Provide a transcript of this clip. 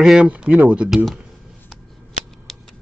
Abraham, you know what to do.